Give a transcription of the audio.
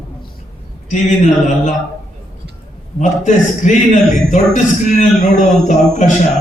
ಟಿವಿನಲ್ಲ, ಮತ್ತೆ ಸ್ಕ್ರೀನಲ್ಲಿ, ದೊಡ್ಡ ಸ್ಕ್ರೀನಲ್ಲಿ ನೋಡುವಂಥ ಅವಕಾಶ.